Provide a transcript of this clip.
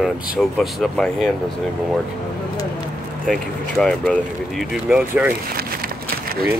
I'm so busted up my hand doesn't even work. Thank you for trying, brother. You do military? Were you